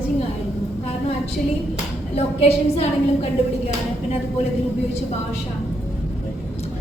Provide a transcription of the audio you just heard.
ആയിരുന്നു. കാരണം actually locations ആണെങ്കിലും കണ്ടുപിടിക്കാൻ, പിന്നെ അതുപോലെ ഇതിൽ ഉപയോഗിച്ച ഭാഷ.